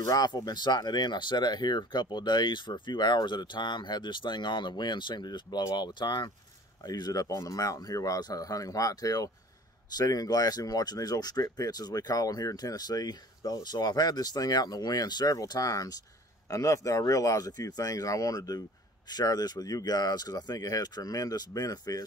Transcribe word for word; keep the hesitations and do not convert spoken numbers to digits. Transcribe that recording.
Rifle, been sighting it in. I sat out here a couple of days for a few hours at a time, had this thing on. The wind seemed to just blow all the time. I used it up on the mountain here while I was hunting whitetail, sitting and glassing, watching these old strip pits, as we call them here in Tennessee. So, so I've had this thing out in the wind several times, enough that I realized a few things, and I wanted to share this with you guys because I think it has tremendous benefits.